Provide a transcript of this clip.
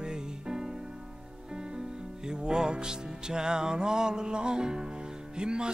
He walks through town all alone. He must.